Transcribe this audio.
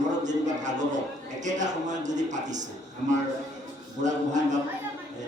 যেনিবা ভাগৱত একেটা সময়ত যদি পাতিছে, আমাৰ বুঢ়াগোহাঁই বা।